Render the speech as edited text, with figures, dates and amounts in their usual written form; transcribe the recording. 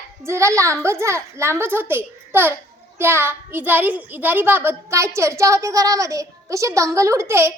जरा लांबच होते. तर त्या इजारीबाबत काय चर्चा होते घरामध्ये, कशी दंगल उडते.